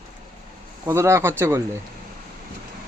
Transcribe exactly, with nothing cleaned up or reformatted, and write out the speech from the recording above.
কত টাকা খরচা করলে?